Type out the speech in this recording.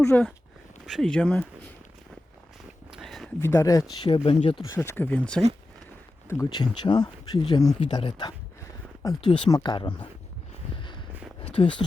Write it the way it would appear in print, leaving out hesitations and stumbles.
Może przejdziemy. W Idarecie będzie troszeczkę więcej tego cięcia. Przejdziemy w Idareta. Ale tu jest makaron. Tu jest.